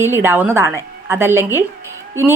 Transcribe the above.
ഇടാവുന്നതാണ്. അതല്ലെങ്കിൽ ഇനി.